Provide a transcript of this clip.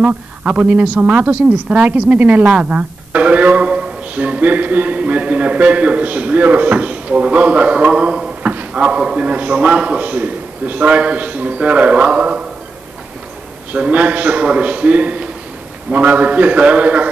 Από την ενσωμάτωση της Θράκης με την Ελλάδα. Συνέδριο συμπίπτει με την επέτειο της συμπλήρωσης 80 χρόνων από την ενσωμάτωση της Θράκης στη μητέρα Ελλάδα, σε μια ξεχωριστή, μοναδική θα έλεγα.